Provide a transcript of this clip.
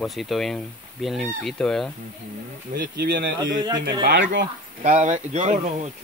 Pocito bien, bien limpito, ¿verdad? Mire, aquí viene y sin embargo, cada vez yo...